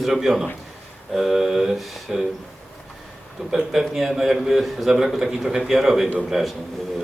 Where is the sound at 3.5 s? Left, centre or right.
Centre.